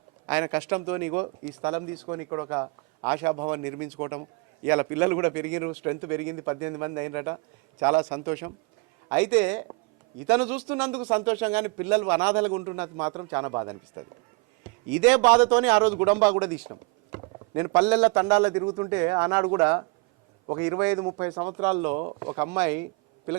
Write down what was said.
ఆయన కష్టంతో నీగో ఈ స్థలం తీసుకొని ఇక్కడ ఒక ఆశాభవన్ నిర్మించుకోవటం. ఇవాళ పిల్లలు కూడా పెరిగినారు, స్ట్రెంత్ పెరిగింది, 18 మంది అయినరట. చాలా సంతోషం. అయితే ఇతను చూస్తున్నందుకు సంతోషం, కానీ పిల్లలు అనాథలుగా ఉంటున్నది మాత్రం చాలా బాధ అనిపిస్తుంది. ఇదే బాధతోనే ఆ రోజు గుడంబా కూడా తీసినాం. నేను పల్లెల్లో తండాల్లో తిరుగుతుంటే ఆనాడు కూడా ఒక 25-30 సంవత్సరాల్లో ఒక అమ్మాయి.